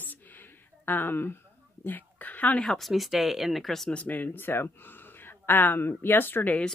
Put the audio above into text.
Kind of helps me stay in the Christmas mood. So yesterday's